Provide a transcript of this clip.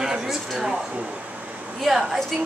That is very cool. Yeah, I think.